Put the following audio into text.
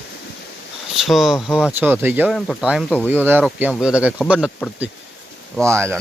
6, 6:15 થઈ ગયા. એમ તો ટાઈમ તો વયો યારો, કેમ વયો કઈ ખબર નથી પડતી. વાહ.